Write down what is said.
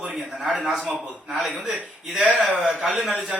போறீங்க. இந்த நாடு நாசமா போகுது. நாளைக்கு வந்து இதே கல்லு நல்லிசாமி.